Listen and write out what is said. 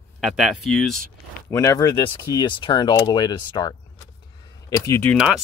at that fuse whenever this key is turned all the way to start. If you do not